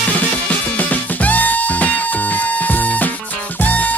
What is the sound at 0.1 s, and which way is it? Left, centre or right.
Music, left.